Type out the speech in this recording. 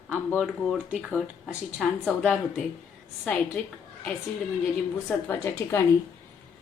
आंबट, गोड, तिखट अशी छान चवदार होते. सायट्रिक ॲसिड म्हणजे लिंबू सत्वाच्या ठिकाणी.